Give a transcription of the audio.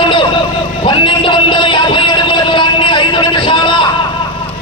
1250 అడుగుల దూరాన్ని 5 నిమిషాల.